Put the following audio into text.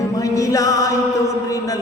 மயிலாய் தோன்றி.